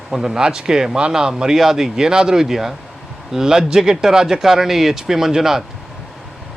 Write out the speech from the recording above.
ಒಂದು ನಾಚಿಕೆ, ಮಾನ, ಮರ್ಯಾದೆ ಏನಾದರೂ ಇದೆಯಾ? ಲಜ್ಜೆಗೆಟ್ಟ ರಾಜಕಾರಣಿ HP Manjunath.